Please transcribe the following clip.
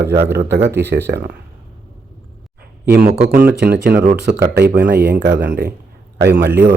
జాగ్రత్తగా తీసేశాను. ఈ మొక్కకున్న చిన్న చిన్న రూట్స్ కట్ అయిపోయినా ఏం కాదండి, అవి మళ్ళీ.